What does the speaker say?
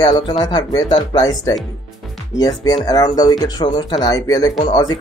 আলোচনায় থাকবে তার price tagging. ESPN around the wicket show অনুষ্ঠানে আইপিএলে কোন অজি।